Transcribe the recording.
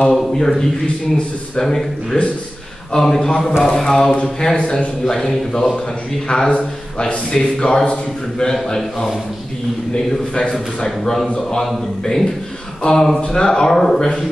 We are decreasing systemic risks. They talk about how Japan essentially, like any developed country, has like safeguards to prevent like the negative effects of just like runs on the bank. To that, our